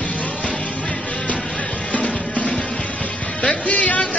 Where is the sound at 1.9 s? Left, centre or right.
Left.